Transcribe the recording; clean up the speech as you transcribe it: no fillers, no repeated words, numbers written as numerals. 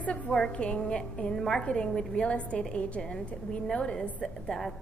Of working in marketing with real estate agent, we noticed that